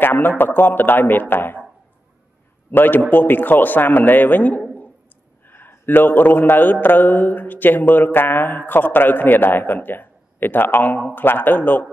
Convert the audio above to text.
កម្មនឹងប្រកបទៅដោយមេត្តា។ បើចំពោះភិក្ខុសាមណេរវិញ លោករស់នៅត្រូវចេះមើលការខុសត្រូវគ្នាដែរគាត់ចា គេថាអង្គខ្លះទៅលោក។